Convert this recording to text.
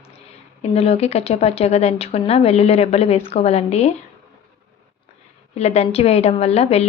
ఇందులోకి కచ్చపచ్చగా దంచుకున్న వెల్లుల్లి రెబ్బలు వేసుకోవాలండి. ఇలా దంచి వేయడం వల్ల వెల్లుల్లి